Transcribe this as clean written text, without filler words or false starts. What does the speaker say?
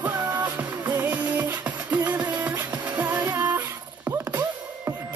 내 이름은 말야.